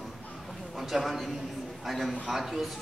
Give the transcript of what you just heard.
Und wenn man in einem Radius